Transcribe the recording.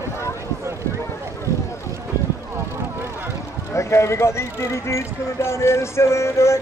Okay, we got these diddy dudes coming down here. They're still in the